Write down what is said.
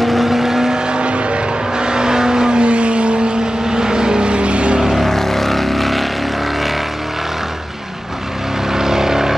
(no speech)